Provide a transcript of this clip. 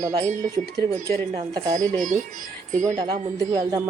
లైన్లు చుట్టూ తిరిగి వచ్చారండి, అంత ఖాళీ లేదు. ఇదిగోండి అలా ముందుకు వెళ్దాం.